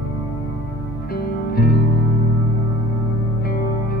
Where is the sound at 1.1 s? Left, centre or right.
Left.